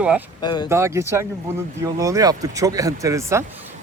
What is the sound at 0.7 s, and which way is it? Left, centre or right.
Speech, centre.